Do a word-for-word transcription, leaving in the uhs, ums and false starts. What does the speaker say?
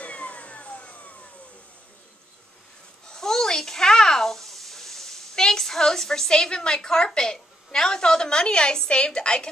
Holy cow! Thanks, host, for saving my carpet. Now with all the money I saved, I can